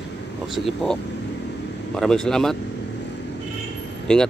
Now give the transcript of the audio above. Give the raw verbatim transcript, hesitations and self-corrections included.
O sige po. Maraming salamat. Ingat.